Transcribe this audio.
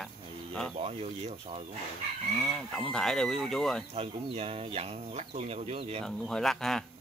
Thì về bỏ vô dĩa hột sòi cũng được. Ừ, tổng thể đây quý cô chú ơi. Thân cũng dặn lắc luôn nha cô chú anh chị em. Thân cũng hơi lắc ha.